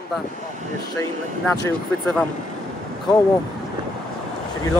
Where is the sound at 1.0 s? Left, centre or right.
Centre.